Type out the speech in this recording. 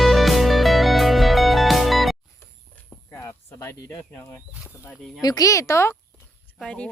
กับสบายดีเด้อพี่น้องเอ้ยสบายดี มิวกี้ตก สบายดี.